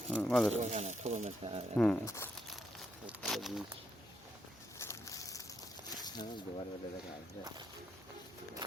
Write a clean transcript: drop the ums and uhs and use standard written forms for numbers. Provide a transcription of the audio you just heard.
मादर। ঠোকর। হ্যাঁ। তাহলে বিষ। হ্যাঁ, জোয়ার বেঁধে দেখা আছে।